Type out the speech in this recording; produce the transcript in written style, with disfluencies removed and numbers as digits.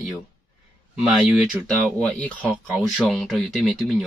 Yus mas yus yuav tsum tau ua ib qho qauv zoo rau yus tej me tub me nyuam.